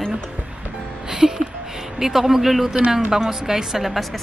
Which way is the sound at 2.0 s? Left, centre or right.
Centre.